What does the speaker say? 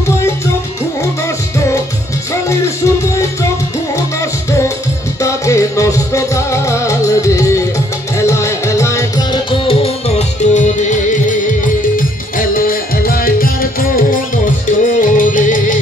চক্ষু নষ্ট, শালির সুরময় চক্ষু নষ্ট, তাকে নষ্ট গাল রে, এলায় এলায় কার্য নষ্ট রে, এলায় এলায় কার্য নষ্ট রে।